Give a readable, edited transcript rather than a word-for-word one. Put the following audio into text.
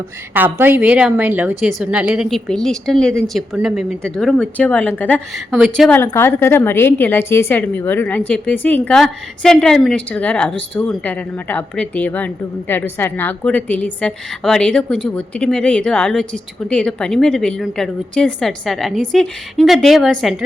ఆ అబ్బాయి వేరే అమ్మాయిని లవ్ చేసున్నా, లేదంటే ఈ పెళ్ళి ఇష్టం లేదని చెప్పున్నా మేము ఇంత దూరం వచ్చేవాళ్ళం కదా, వచ్చేవాళ్ళం కాదు కదా, మరేంటి ఇలా చేశాడు మీ వరుణ్ అని చెప్పేసి ఇంకా సెంట్రల్ మినిస్టర్ గారు అరుస్తూ ఉంటారనమాట. అప్పుడే దేవా అంటూ ఉంటాడు, సార్ నాకు కూడా తెలియదు సార్, వాడు ఏదో కొంచెం ఒత్తిడి మీద ఏదో ఆలోచించుకుంటే ఏదో పని మీద వెళ్ళుంటాడు, వచ్చేస్తాడు సార్ అనేసి ఇంకా దేవ సెంట్రల్.